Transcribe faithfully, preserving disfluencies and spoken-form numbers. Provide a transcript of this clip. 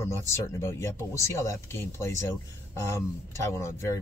I'm not certain about yet, but we'll see how that game plays out. Um, Taiwan on very,